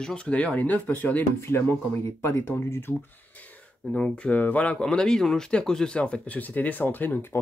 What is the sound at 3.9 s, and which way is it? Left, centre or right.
Speech, centre.